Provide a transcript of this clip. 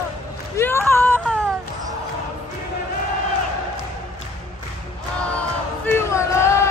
Yes!